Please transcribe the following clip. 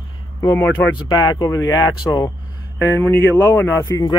A little more towards the back over the axle. And when you get low enough, you can grab.